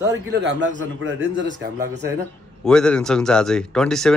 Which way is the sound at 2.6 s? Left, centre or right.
Centre.